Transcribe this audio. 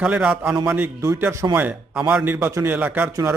খালে রাত আনুমানিক 2টার সময় আমার নির্বাচনী এলাকার চুনার।